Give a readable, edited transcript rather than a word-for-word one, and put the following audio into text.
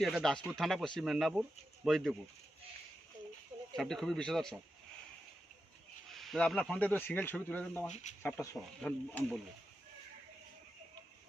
এটা দাসপুর থানা, পশ্চিম মেদিনীপুর, বৈদ্যপুর। সাপটি খুবই বিষধর সাপ। দাদা, আপনার ফোন থেকে সিঙ্গেল ছবি তুলে দেন তো আমাকে সাপটা সহ, যখন আমি বলবো।